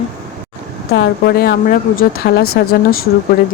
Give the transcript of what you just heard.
তারপরে আমরা পুজোর থালা সাজানো শুরু করে দিই।